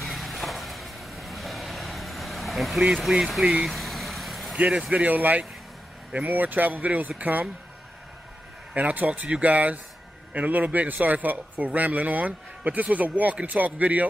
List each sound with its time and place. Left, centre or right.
0.0 s vehicle: centre
4.6 s speech: right
8.7 s speech: right